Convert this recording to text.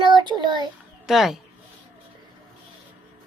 চুল হয়। তাই?